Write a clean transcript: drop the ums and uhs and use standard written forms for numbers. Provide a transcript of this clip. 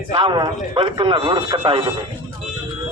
ನಾವು ಬದುಕನ್ನ ರೂಢಿಸ್ಕೊತಾ ಇದ್ದೀವಿ.